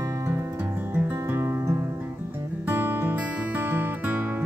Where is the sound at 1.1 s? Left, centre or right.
Right.